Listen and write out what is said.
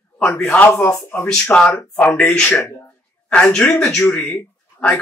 on behalf of Aavishkaar Foundation. And during the jury, I